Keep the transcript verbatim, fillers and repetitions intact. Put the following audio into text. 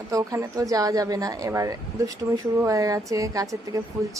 তো ওখানে তো যাওয়া যাবে না। এবার দুষ্টুমি শুরু হয়ে গেছে, গাছের থেকে ফুল।